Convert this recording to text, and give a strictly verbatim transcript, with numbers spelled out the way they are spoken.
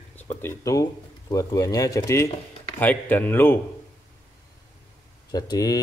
Seperti itu dua-duanya, jadi high dan low. Jadi.